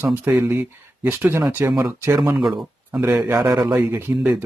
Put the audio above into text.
ಸಂಸ್ಥೆಯಲ್ಲಿ ಎಷ್ಟು ಜನ ಚೇರ್ಮನ್ಗಳು, ಅಂದ್ರೆ ಯಾರ್ಯಾರೆಲ್ಲ ಈಗ ಹಿಂದೆ ಇದ್ರು.